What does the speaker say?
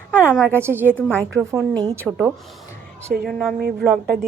আর আমার কাছে যেহেতু মাইক্রোফোন নেই ছোটো, সেই জন্য আমি ব্লগটা।